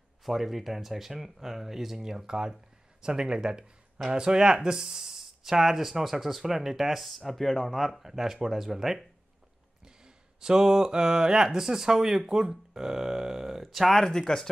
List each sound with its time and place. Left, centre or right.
0.2 s speech: centre
7.2 s speech: centre
8.0 s speech: centre
10.0 s speech: right
13.6 s speech: centre
13.9 s speech: centre